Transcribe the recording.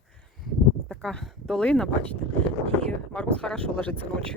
Така долина, бачите, і мороз хорошо ложится ночью.